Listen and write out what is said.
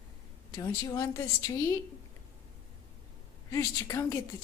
Don't you want this treat? Rooster, come get the